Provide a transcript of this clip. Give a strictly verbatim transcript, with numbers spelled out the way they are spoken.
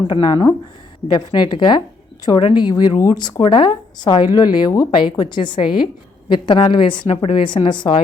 అనుకుంటున్నాను డెఫినెట్గా. చూడండి, ఇవి రూట్స్ కూడా సాయిల్లో లేవు, పైకి వచ్చేసాయి. విత్తనాలు వేసినప్పుడు వేసిన సాయిల్.